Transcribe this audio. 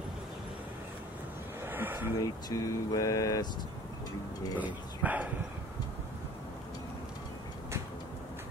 2282 West 48th Street.